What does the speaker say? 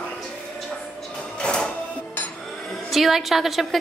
Do you like chocolate chip cookies?